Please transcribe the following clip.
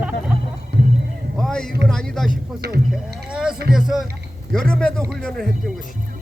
아, 이건 아니다 싶어서 계속해서 여름에도 훈련을 했던 것이죠.